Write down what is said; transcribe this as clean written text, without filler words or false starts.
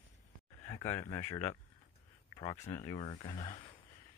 I got it measured up. Approximately we're gonna